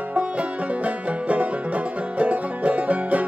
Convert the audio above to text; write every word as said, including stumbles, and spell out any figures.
(no speech)